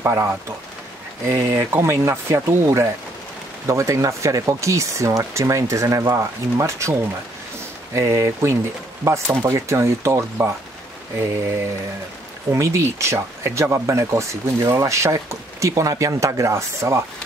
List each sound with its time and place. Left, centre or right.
0.0 s speech: right